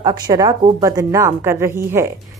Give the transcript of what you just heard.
अक्षरा को बदनाम कर रही है।